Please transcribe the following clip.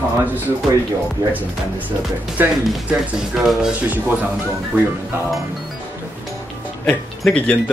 反而就是会有比较简单的设备，在你在整个学习过程当中，不会有人打扰你。对。哎，那个盐。